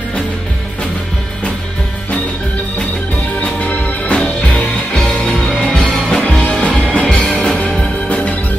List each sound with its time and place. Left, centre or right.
3.4 s music: left
6.4 s music: left
6.7 s music: centre
8.1 s organ: left